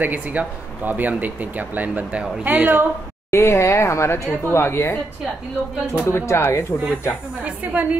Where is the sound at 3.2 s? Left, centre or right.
Left.